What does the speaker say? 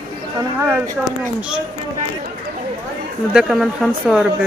أنا هصورهم. وده كمان 45.